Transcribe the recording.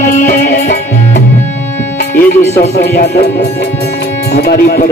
ये जो सोनम यादव हमारी।